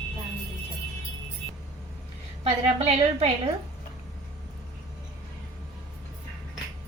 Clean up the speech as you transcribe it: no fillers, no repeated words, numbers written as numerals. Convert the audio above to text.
10 రెబ్బలు ఎల్లుల్లిపాయలు.